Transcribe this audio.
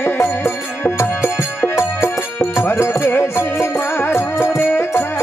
परदेसी मारू रे।